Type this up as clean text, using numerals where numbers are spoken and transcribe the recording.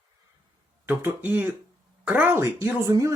Тобто і крали, і розуміли.